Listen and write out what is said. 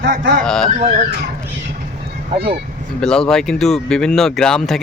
বেলাল ভাই কিন্তু বিভিন্ন গ্রাম থেকে।